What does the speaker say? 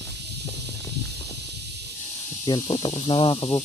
Yan po, tapos na mga kabukid.